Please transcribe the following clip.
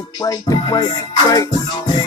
Wait, wait, wait.